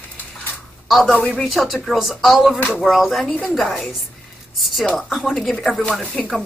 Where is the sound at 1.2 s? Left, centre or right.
Centre.